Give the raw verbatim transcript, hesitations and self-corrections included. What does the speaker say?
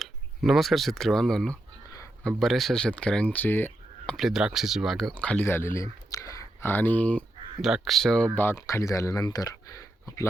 नमस्कार शेतकरी बांधवांनो, बऱ्याचशा शेतकऱ्यांचे आपले द्राक्षाची बाग खाली झालेली आहे आणि द्राक्ष बाग खाली झाल्यानंतर आपला.